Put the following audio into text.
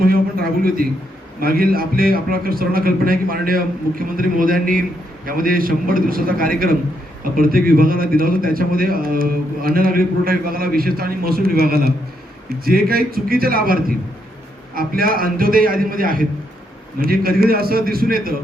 मोहीम आपण राबवली होती. मागील आपल्या सर्वांना कल्पना आहे की माननीय मुख्यमंत्री महोदयांनी यामध्ये 100 दिवसाचा कार्यक्रम प्रत्येक विभागाला दिला होता. त्याच्यामध्ये अन्न नागरी पुरवठा विभागाला विशेषतः आणि महसूल विभागाला जे काही चुकीचे लाभार्थी आपल्या अंत्योदय यादीमध्ये आहेत, म्हणजे कधी कधी असं दिसून येतं.